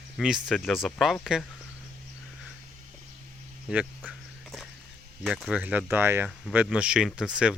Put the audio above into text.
Місце для заправки. Як виглядає. Видно, що інтенсивно.